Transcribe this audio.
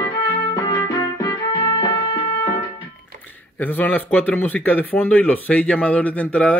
Esas son las 4 músicas de fondo y los 6 llamadores de entrada.